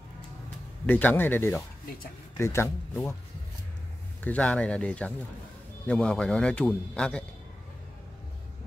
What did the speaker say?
Đề trắng hay là đề đỏ? Đề trắng. Đề trắng đúng không? Cái da này là đề trắng rồi. Nhưng mà phải nói nó chùn ác ấy.